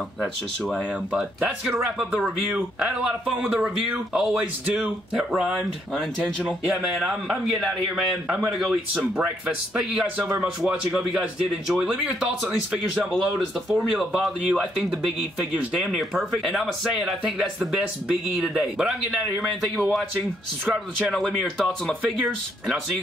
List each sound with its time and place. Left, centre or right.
2.8 s speech: centre
4.4 s speech: centre
5.1 s speech: centre
10.4 s speech: centre
21.1 s speech: centre